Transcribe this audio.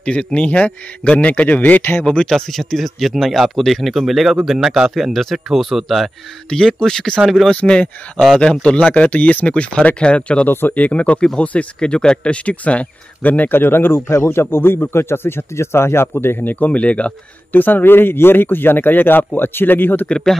इतनी है। गन्ने का जो वेट है वो भी 84-36 जितना ही आपको देखने को मिलेगा, क्योंकि गन्ना काफ़ी अंदर से ठोस होता है। तो ये कुछ किसान वीरों इसमें अगर हम तुलना करें तो ये इसमें कुछ फ़र्क है 14201 में, क्योंकि बहुत से इसके जो कैरेक्टरिस्टिक्स हैं, गन्ने का जो रंग रूप है वो भी बिल्कुल 84-36 जैसा ही आपको देखने को मिलेगा। तो किसान ये रही कुछ जानकारी, अगर आपको अच्छी लगी हो तो कृपया।